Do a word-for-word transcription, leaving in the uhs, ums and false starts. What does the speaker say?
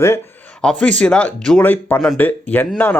அஃபீஷியலாக ஜூலை பன்னெண்டு என்ன.